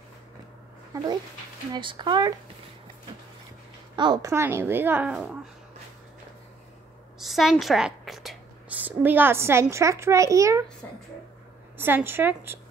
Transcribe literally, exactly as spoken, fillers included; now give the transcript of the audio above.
I believe. Next card. Oh, plenty. We got Sentret. We got Sentret right here. Sentret. Sentret.